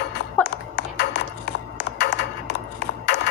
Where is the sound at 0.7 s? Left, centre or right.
Left.